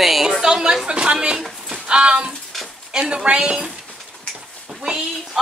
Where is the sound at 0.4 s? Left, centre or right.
Centre.